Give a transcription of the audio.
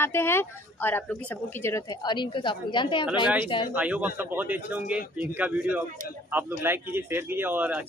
आते हैं और आप लोग की सपोर्ट की जरूरत है। और इनको तो आप लोग जानते हैं। Hello guys, I hope आप सब बहुत ही अच्छे होंगे। इनका वीडियो आप लोग लाइक कीजिए, शेयर कीजिए और।